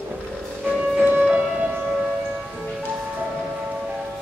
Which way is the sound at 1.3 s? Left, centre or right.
Right.